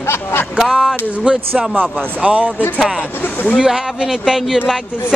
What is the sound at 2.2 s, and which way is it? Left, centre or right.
Speech, right.